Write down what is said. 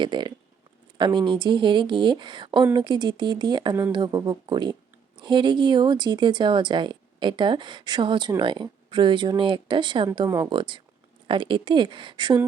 নিজেদের। আমি নিজে হেরে গিয়ে অন্যকে জিতিয়ে দিয়ে আনন্দ উপভোগ করি। হেরে গিয়েও জিতে যাওয়া যায়, এটা সহজ নয়, প্রয়োজনে একটা শান্ত মগজ। আর এতে সুন্দর।